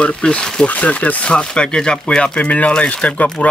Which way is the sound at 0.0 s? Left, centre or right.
Centre.